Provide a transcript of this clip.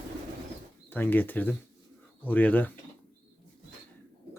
Getirdim. Oraya da.